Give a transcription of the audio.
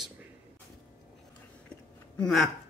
Nah.